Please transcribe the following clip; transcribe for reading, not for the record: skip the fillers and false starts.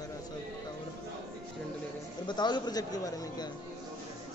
सब और प्रिंट ले रहे हैं। और बताओगे प्रोजेक्ट के बारे में क्या है?